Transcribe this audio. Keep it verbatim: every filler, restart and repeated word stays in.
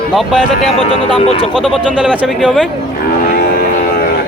নব্বই হাজার টাকা পর্যন্ত দাম বলছে। কত পর্যন্ত হলে বেচা বিক্রি হবে?